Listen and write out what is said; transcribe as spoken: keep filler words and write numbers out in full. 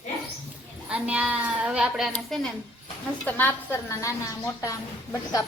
અને આ હવે આપણે આને છે ને મસ્ત માપસરના નાના મોટા બટકા.